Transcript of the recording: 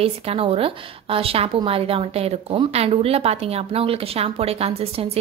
பேசிக்கான ஒரு ஷாம்பு மாதிரி தான் வந்துட்டு இருக்கும். அண்ட் உள்ளே பார்த்தீங்க அப்படின்னா உங்களுக்கு ஷாம்போடைய கன்சிஸ்டன்சி.